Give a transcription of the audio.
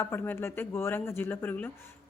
అపార్ట్మెంట్లో అయితే ఘోరంగా జిల్ల పురుగులు.